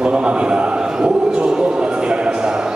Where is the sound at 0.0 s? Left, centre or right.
Right.